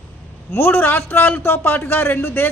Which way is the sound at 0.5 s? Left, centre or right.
Left.